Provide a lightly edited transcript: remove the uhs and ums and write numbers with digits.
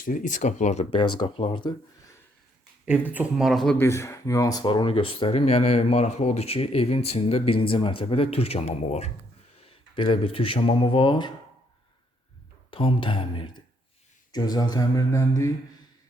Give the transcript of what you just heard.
İç qapılar da bəyaz qapılardır. Evdə çox maraqlı bir nüans var, onu göstərim. Yəni maraqlı odur ki, evin içində birinci mərtəbədə türk hamamı var. Belə bir türk hamamı var. Tam təmirdir. Gözəl təmirləndir.